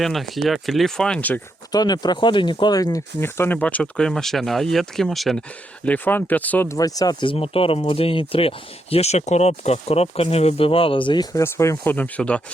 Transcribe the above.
Як ліфанчик. Хто не проходить, ніколи ніхто не бачив такої машини. А є такі машини. Ліфан 520 з мотором 1.3. Є ще коробка. Коробка не вибивала. Заїхав я своїм ходом сюди.